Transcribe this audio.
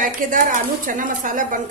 जायकेदार आलू चना मसाला बन।